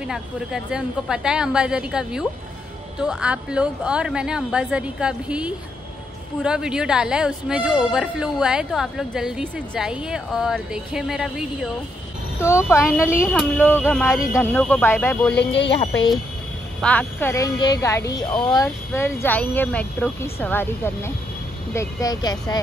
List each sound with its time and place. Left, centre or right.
0.0 s speech: centre
12.4 s speech: centre
15.3 s speech: left
16.8 s speech: centre